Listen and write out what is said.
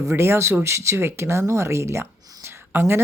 എവിടെയാണ് സൂക്ഷിച്ച് വെക്കണമെന്നും അറിയില്ല. അങ്ങനെ.